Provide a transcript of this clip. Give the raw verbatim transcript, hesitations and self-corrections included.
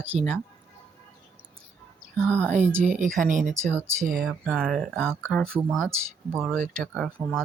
রাখি না। এই যে এখানে এনেছে হচ্ছে আপনার কার্ফু মাছ, বড় একটা কার্ফু মাছ।